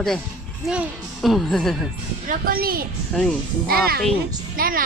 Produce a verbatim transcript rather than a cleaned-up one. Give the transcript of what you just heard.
สิ นี่ แล้วก็นี่ นี่คุณพ่อปิ้ง ด้านหลัง